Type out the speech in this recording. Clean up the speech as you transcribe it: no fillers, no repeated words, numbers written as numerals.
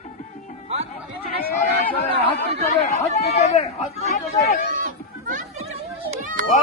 হাত পিছনে, হাত পিছনে, হাত পিছনে।